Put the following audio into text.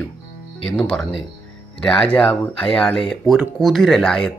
എന്നും പറഞ്ഞ് രാജാവ് അയാളെ ഒരു കുതിരലായ.